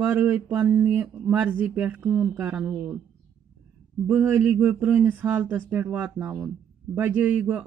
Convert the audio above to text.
ورٲے پننہِ مرضی پٮ۪ٹھ کٲم کرن وول۔ بحٲلی گوٚو پرٛٲنِس حالتس پٮ۪ٹھ واتناوُن۔ بجٲیی گوٚو۔